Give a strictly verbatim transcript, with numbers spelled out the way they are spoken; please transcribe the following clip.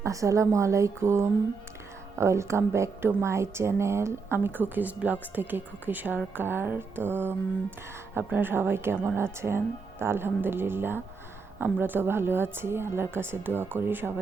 আসসালামু আলাইকুম, welcome back to my channel. আমি খুকিস ব্লগস থেকে খুকি সরকার। তো আপনারা সবাই কেমন আছেন? তো আলহামদুলিল্লাহ, আমরা তো ভালো আছি। আল্লাহর কাছে দোয়া করি সবাই।